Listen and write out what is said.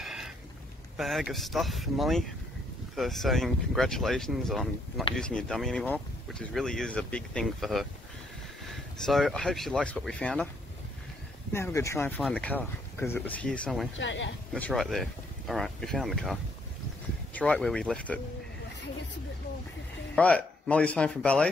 Bag of stuff for Molly for saying congratulations on not using your dummy anymore, which really is a big thing for her. So I hope she likes what we found her. Now we're going to try and find the car, because it was here somewhere. It's right there. It's right there. Alright, we found the car. It's right where we left it. Ooh, I think it's a bit more. Alright, Molly's home from ballet.